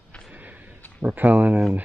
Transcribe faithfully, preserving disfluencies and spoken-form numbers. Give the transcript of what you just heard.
Rappelling and